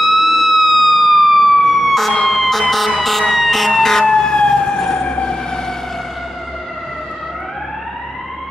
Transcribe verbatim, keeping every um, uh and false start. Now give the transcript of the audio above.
(no speech)